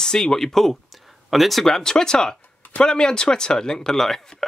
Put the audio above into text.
See what you pull on Instagram, Twitter. Follow me on Twitter, link below.